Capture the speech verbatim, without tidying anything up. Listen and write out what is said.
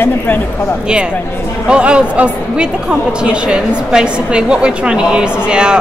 And the branded product. Yeah. Brand new. Well, I was, I was, with the competitions, basically what we're trying to use is our